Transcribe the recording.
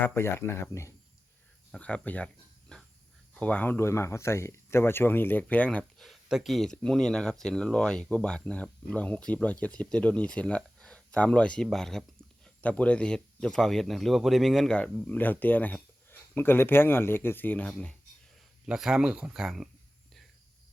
ประหยัดนะครับนี่ ราคาประหยัด เพราะว่าเขาโดยมากเขาใส่แต่ว่าช่วงนี้เหล็กแพงนะครับตะกี้หมู่นี้นะครับเส้นละ100กว่าบาทนะครับ160 170แต่เดี๋ยวนี้เส้นละ310 บาทครับ ถ้าผู้ใดสิเฮ็ดจะฟ้าวเฮ็ดนะหรือว่าผู้ใดมีเงินก็แล้วแต่นะครับ มันก็เลยแพงย้อนเหล็กซื่อๆนะครับนี่ ราคามันก็ค่อนข้าง